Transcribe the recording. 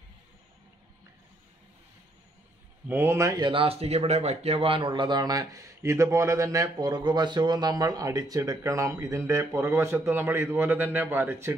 3 elastic ഇവിടെ വയ്ക്കുവാനുള്ളതാണ്. ഇതുപോലെ തന്നെ പുറകുവശവും നമ്മൾ അടിച്ചെടുക്കണം. ഇതിന്റെ പുറകുവശത്ത് നമ്മൾ ഇതുപോലെ തന്നെ.